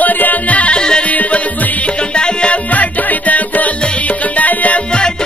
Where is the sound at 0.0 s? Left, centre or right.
Left.